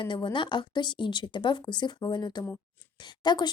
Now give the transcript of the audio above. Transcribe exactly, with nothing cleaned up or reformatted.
Не вона, а хтось інший тебе вкусив хвилину тому. Також.